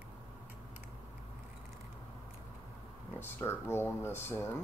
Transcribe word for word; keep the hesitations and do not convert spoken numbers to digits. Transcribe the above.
I'm gonna start rolling this in.